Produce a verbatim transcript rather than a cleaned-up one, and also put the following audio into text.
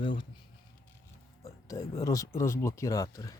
Так, якби роз, розблокіратори.